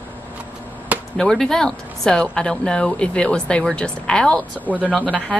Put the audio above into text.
Nowhere to be found. So I don't know if it was they were just out or they're not gonna have